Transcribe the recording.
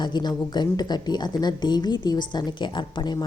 ನಾವು ಗಂಟು ಕಟ್ಟಿ ಅದನ್ನು ದೇವಿ ದೇವಸ್ಥಾನಕ್ಕೆ ಅರ್ಪಣೆ.